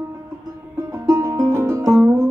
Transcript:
(no speech)